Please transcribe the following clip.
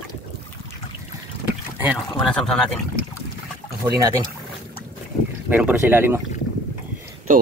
Ayan o, unang samsam natin. Ang huli natin. Meron pa rin sa ilalim mo. Ito.